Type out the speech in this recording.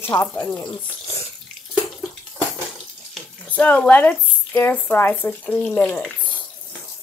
Chopped onions. So let it stir fry for 3 minutes.